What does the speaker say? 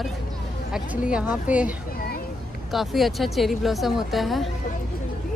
Actually यहाँ पे काफ़ी अच्छा चेरी ब्लॉसम होता है।